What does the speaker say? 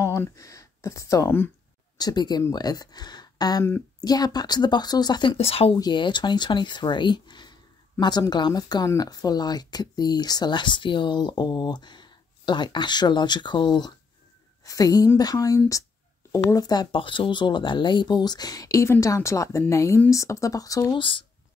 On the thumb to begin with. Yeah, back to the bottles. I think this whole year, 2023, Madamglam have gone for like the celestial or like astrological theme behind all of their bottles, all of their labels, even down to like the names of the bottles.